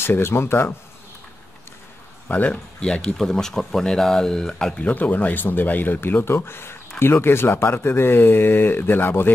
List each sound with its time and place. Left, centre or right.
0.0 s speech: left
2.2 s speech: left
2.9 s speech: centre
4.8 s speech: left